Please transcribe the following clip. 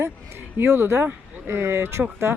Yolu da çok da.